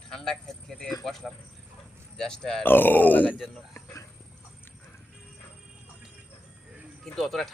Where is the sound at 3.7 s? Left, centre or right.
Left.